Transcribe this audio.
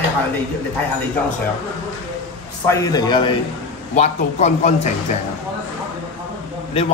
下你，你睇下你張相，犀利啊你，挖到乾乾淨淨啊！你。